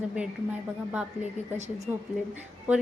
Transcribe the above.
Bedroom आहे बघा, बापले की कसे झोपलेत.